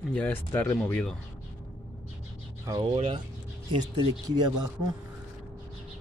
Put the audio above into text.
Ya está removido. Ahora este de aquí de abajo.